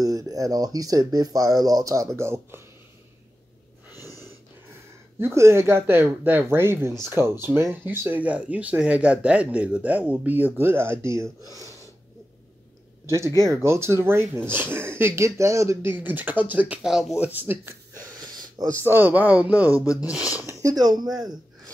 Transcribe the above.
At all. He said been fired a long time ago. You could have got that Ravens coach, man. You said had got that nigga. That would be a good idea. Jason Garrett, go to the Ravens. Get down to nigga, come to the Cowboys, nigga. Or something, I don't know, but it don't matter.